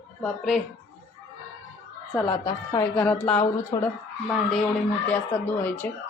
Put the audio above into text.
बापरे. चला आता काय घरातलं आवरू थोडं, भांडे एवढे मोठे असतात धुवायचे.